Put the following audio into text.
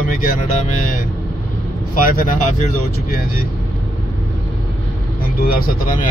हमें कनाडा में 5.5 इयर्स हो चुके हैं जी। हम 2017 में।